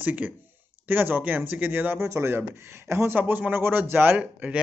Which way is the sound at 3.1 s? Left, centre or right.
Right.